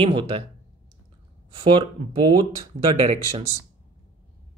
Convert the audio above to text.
होता है for both the directions.